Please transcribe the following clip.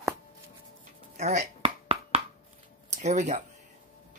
All right. Here we go.